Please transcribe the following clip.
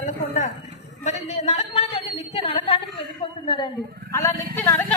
వెళ్ళకుండా మరి నరకం అనేది నిత్య నరకానికి వెళ్ళిపోతున్నారండి. అలా నిత్య నరక.